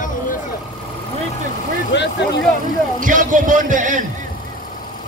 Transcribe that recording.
Kioko Monde N.